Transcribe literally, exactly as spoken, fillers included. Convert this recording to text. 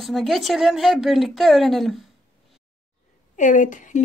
Geçelim, hep birlikte öğrenelim. Evet.